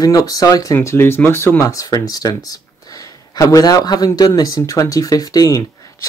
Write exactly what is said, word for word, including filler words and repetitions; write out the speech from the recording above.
Giving up cycling to lose muscle mass, for instance. Without having done this in twenty fifteen,